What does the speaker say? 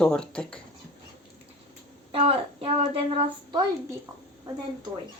Тортик. Я один раз той бік, один той.